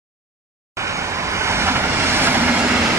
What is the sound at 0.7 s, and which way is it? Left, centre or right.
Vehicle, right.